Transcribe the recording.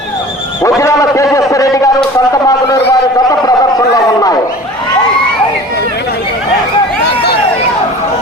వజ్రాల తేజస్వరెడ్డి గారు సంతమాగులూరు వారి జత ప్రదర్శనలో ఉన్నాయి.